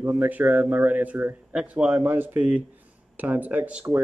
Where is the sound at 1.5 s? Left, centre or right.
Centre.